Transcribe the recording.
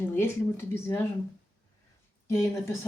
Якщо ми тобі зв'яжемо, я їй написала.